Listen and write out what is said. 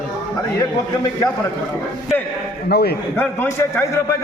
अरे, एक वक्त में क्या फरक पडतो? 9 1. घर 240 रुपये.